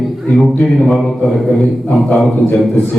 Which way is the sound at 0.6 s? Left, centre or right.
Centre.